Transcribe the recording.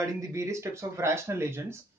Regarding the various types of rational agents.